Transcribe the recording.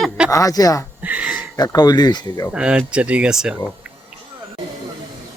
আচ্ছা, একটা হইলে হয়েছে, যাও। আচ্ছা, ঠিক আছে।